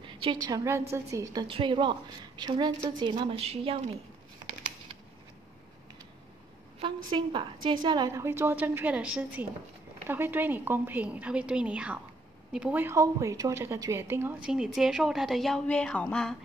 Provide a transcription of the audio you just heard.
去承认自己的脆弱，承认自己那么需要你。放心吧，接下来他会做正确的事情，他会对你公平，他会对你好，你不会后悔做这个决定哦，请你接受他的邀约好吗？